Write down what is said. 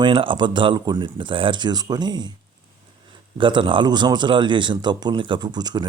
అబద్ధాలు కొన్నింటిని తయారు చేసుకొని గత 4 సంవత్సరాలు చేసిన తప్పుల్ని కప్పిపుచ్చుకునే.